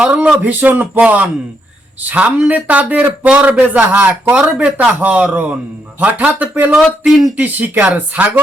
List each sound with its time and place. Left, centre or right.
0.0 s a man's voice: right
6.8 s a man's voice: centre
7.3 s a man's voice: right